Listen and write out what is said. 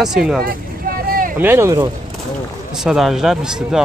39 ҳамяй номерот 218 22.